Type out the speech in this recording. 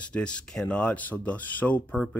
This cannot. So the sole purpose.